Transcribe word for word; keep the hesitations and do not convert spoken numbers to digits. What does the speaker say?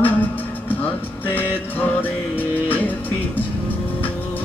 থাকতে ধরে পিছু।